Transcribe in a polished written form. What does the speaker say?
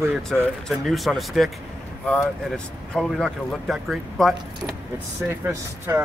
It's a noose on a stick, and it's probably not going to look that great, but it's safest.